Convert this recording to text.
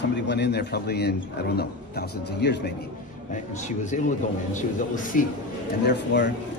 Somebody went in there probably in, I don't know, thousands of years maybe, right? And she was able to go in, she was able to see, and therefore